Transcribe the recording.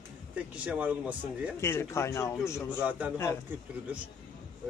Tek kişiye mal olmasın diye. Çünkü Gelir kaynağı olmuş bir kültürdür bu olur. zaten, bir halk kültürüdür.